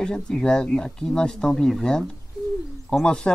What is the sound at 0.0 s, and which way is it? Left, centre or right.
Speech, centre.